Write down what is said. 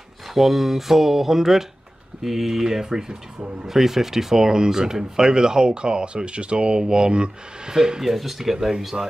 1 400? Yeah, 350, 400. 350, 400. Over the whole car, so it's just all one. I think, yeah, just to get those like.